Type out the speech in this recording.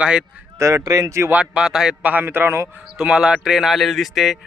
आहेत तर ट्रेनची वाट पाहत आहेत. पहा मित्रांनो, तुम्हाला ट्रेन आलेली दिसते.